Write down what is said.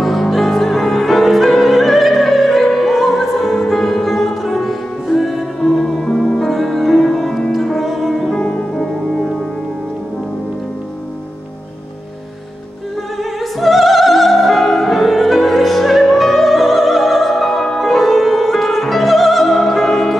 (no speech)